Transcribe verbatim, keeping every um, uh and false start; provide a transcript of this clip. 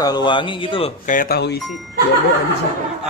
Terlalu wangi gitu loh, kayak tahu isi. Bodoh anjing.